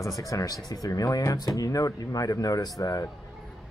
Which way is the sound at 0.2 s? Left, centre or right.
Left.